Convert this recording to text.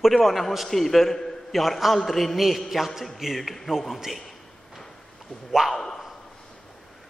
Och det var när hon skriver: jag har aldrig nekat Gud någonting. Wow!